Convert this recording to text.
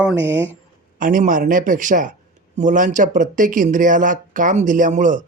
आणि मारण्यापेक्षा मुलांच्या प्रत्येक इंद्रियाला काम दिल्यामुळं.